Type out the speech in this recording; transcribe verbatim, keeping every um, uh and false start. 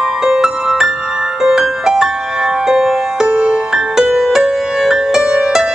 (no speech)